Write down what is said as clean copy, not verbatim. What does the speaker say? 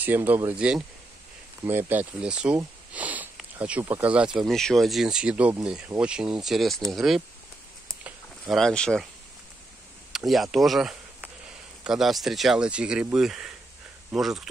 Всем добрый день. Мы опять в лесу. Хочу показать вам еще один съедобный, очень интересный гриб. Раньше я тоже, когда встречал эти грибы, может,